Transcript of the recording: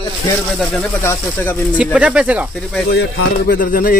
6 रुपए दर्जन है, 50 पैसे का भी मिल जाएगा। सिर्फ 50 पैसे का। सिर्फ ये 18 रुपए दर्जन है।